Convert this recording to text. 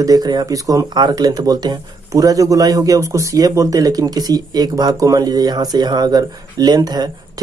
देख रहे हैं आप, इसको हम आर्क लेंथ बोलते हैं। पूरा जो गोलाई हो गया उसको CF बोलते हैं, लेकिन किसी एक भाग को मान लीजिए यहाँ से यहाँ अगर लेंथ है,